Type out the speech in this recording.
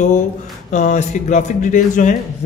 तो इसके graphic details जो हैं।